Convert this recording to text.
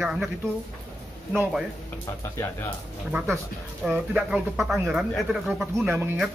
Anak itu nol, Pak ya? Terbatas ya ada. Terbatas. Tidak terlalu tepat anggaran, tidak terlalu tepat guna mengingat.